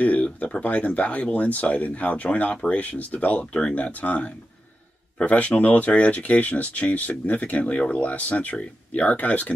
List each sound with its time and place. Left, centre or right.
0.0 s speech: left